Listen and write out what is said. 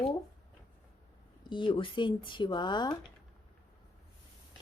이 5cm와.